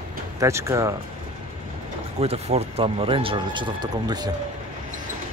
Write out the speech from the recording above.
Тачка какой-то Ford там Ranger или что-то в таком духе.